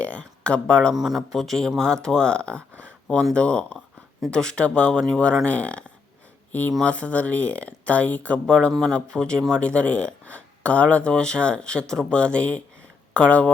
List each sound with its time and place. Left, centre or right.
0.0 s speech: centre
0.9 s speech: centre
2.8 s a sound: centre
3.3 s speech: centre
6.8 s speech: centre